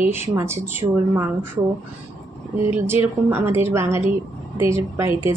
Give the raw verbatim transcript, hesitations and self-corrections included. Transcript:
মাছের ঝোল, মাংস, যেরকম আমাদের বাঙালিদের বাড়িতে।